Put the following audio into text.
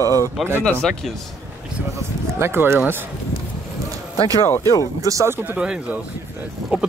Oh, Waarom zijn dat zakjes? Lekker hoor, jongens. Dankjewel. Eeuw, de saus komt er doorheen zelfs. Op het